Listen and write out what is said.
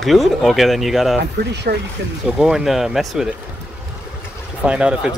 Glued? Okay, then you got to. I'm pretty sure you can. So go and mess with it to find out if it's